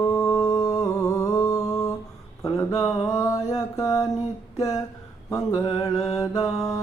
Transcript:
ಫಲದಾಯಕ ನಿತ್ಯ ಮಂಗಳದಾಯಕ.